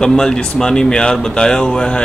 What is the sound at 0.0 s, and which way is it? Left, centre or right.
Speech, centre.